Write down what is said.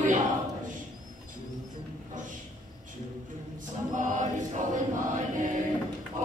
Hush, children, hush, children, somebody's calling my name.